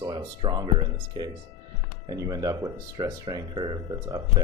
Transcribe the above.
Soil stronger in this case, and you end up with a stress strain curve that's up there.